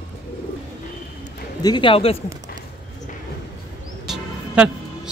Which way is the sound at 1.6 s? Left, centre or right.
Centre.